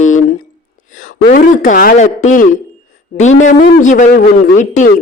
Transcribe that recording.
ஒரு காலத்தில் தினமும் இவள் உன் வீட்டில்.